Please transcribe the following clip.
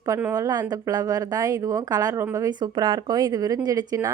பண்ணுவோம்ல, அந்த ஃப்ளவர் தான் இதுவும். கலர் ரொம்பவே சூப்பராக இருக்கும். இது விரிஞ்சிடுச்சுன்னா.